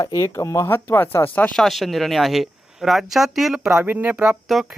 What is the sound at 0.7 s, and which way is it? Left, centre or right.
Speech, left.